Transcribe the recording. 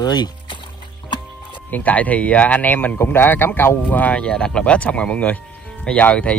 Hiện tại thì anh em mình cũng đã cắm câu và đặt là bết xong rồi mọi người. Bây giờ thì.